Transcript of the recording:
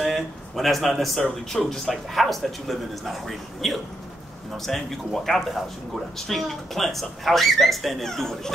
When that's not necessarily true, just like the house that you live in is not greater than you. You know what I'm saying? You can walk out the house, you can go down the street, you can plant something. The house just got to stand there and do what it